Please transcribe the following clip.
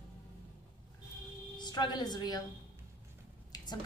Struggle is real. Some.